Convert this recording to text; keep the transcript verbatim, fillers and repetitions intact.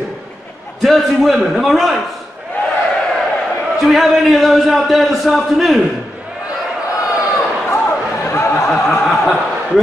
Dirty women, am I right? Do we have any of those out there this afternoon?